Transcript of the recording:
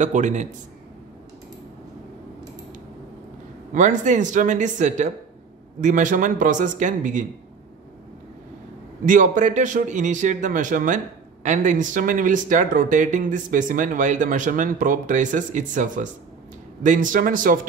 The coordinates. Once the instrument is set up, the measurement process can begin. The operator should initiate the measurement and the instrument will start rotating the specimen while the measurement probe traces its surface. The instrument software